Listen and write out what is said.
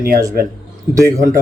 নিয়ে আসবেন। 2 ঘন্টা।